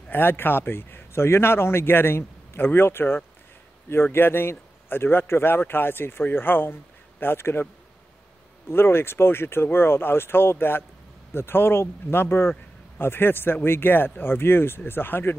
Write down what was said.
Ad copy. So you're not only getting a realtor, you're getting a director of advertising for your home that's going to literally expose you to the world. I was told that the total number of hits that we get, or views, is 100.